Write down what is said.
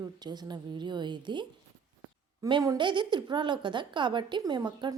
Shoot చేసిన video ఇది. మేము ఉండేది త్రిపురలో కదా, కాబట్టి మేము అక్కడి.